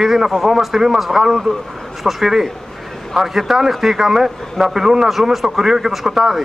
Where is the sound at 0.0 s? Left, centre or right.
Centre.